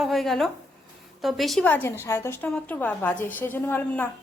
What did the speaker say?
হয়ে গেল। তো বেশি বাজে না, 10:30 মাত্র বাজে, সেই জন্য ভাবলাম না।